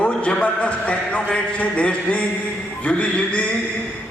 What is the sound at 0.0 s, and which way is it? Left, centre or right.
A man's voice, left.